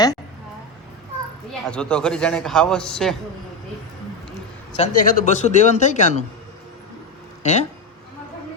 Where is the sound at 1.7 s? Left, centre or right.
Centre.